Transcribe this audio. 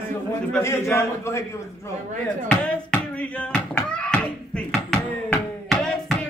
Here, drummer, go ahead and give us the drum. Yes. Esperia. P.